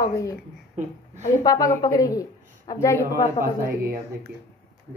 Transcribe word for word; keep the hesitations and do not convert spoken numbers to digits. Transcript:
हो गई है। अब ये पापा को पकड़ेगी, अब जाएगी पापा पास आएगी। अब देखिए।